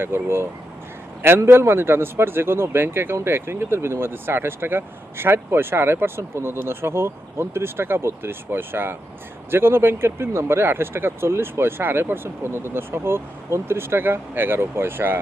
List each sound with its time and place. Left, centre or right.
0.0 s speech: right